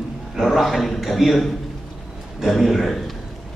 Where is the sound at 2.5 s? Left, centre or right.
Centre.